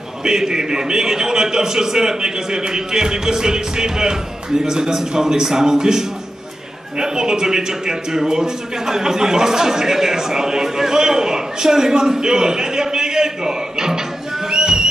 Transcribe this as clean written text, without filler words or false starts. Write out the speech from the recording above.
PTB. Még egy jó nagy tapsot szeretnék azért nekik kérni, köszönjük szépen! Még azért lesz egy harmadik számunk is. Nem mondod, hogy még csak kettő volt. Csak kettő volt, igen. Azt ezeket elszámoltam. Na jó van! Semmi gond. Jó van, legyen még egy dal! Na.